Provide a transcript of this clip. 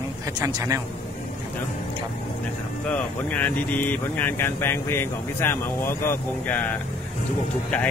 Passion Channel เนาะ ครับ นะครับ ก็ผลงานดีๆ ผลงานการแปลงเพลงของพี่ซ่าหมาว้อก็คงจะถูกอกถูกใจ